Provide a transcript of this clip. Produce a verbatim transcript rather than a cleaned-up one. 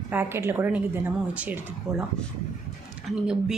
பேக்கெட்டில் கூட நீங்கள் தினமும் வச்சு எடுத்துகிட்டு போகலாம். நீங்கள்.